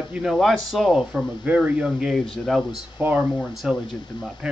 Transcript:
You know, I saw from a very young age that I was far more intelligent than my parents.